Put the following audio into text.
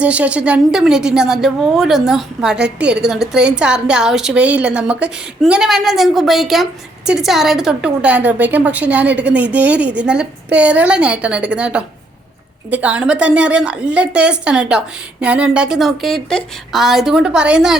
ശേഷം 2 മിനിറ്റ് ഞാൻ നല്ലപോലെ ഒന്ന് വഴറ്റിയെടുക്കുന്നുണ്ട്. ഇത്രയും ചാറിന്റെ ആവശ്യമേ ഇല്ല നമുക്ക്. ഇങ്ങനെ വേണമെങ്കിൽ നിങ്ങൾക്ക് ഉപയോഗിക്കാം, ഇച്ചിരി ചാറായിട്ട് തൊട്ട് കൂട്ടാനായിട്ട് ഉപയോഗിക്കാം. പക്ഷേ ഞാൻ എടുക്കുന്ന ഇതേ രീതി നല്ല പെരളനായിട്ടാണ് എടുക്കുന്നത് കേട്ടോ. ഇത് കാണുമ്പോൾ തന്നെ അറിയാം നല്ല ടേസ്റ്റാണ് കേട്ടോ. ഞാൻ ഉണ്ടാക്കി നോക്കിയിട്ട് ഇതുകൊണ്ട് പറയുന്ന.